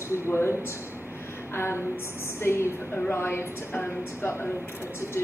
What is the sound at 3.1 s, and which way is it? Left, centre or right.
A woman's voice, left.